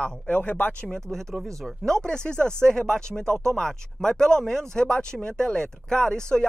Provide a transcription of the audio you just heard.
É o rebatimento do retrovisor. Não precisa ser rebatimento automático, mas pelo menos rebatimento elétrico. Cara, isso aí